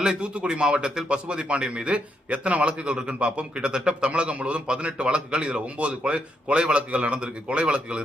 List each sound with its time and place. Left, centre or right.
0.2 s a man's voice: right